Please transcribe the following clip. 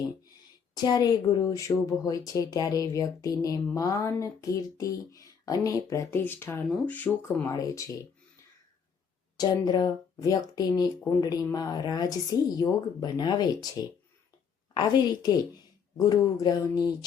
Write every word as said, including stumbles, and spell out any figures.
જ્યારે ગુરુ શુભ હોય છે ત્યારે વ્યક્તિને માન, કીર્તિ અને પ્રતિષ્ઠાનું સુખ મળે છે. ચંદ્ર વ્યક્તિની કુંડળીમાં રાજસી યોગ બનાવે છે. આવી રીતે ગુરુ ગ્રહની.